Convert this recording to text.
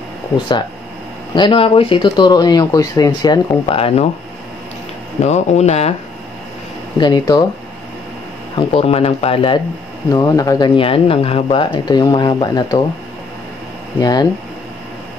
Kusa. Ngayon mga kuys, ituturo niyo yung kuys Renzian kung paano. No, una, ganito ang porma ng palad, no, nakaganyan ang haba. Ito yung mahaba na to. Yan.